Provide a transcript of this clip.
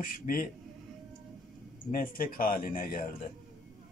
Bir meslek haline geldi.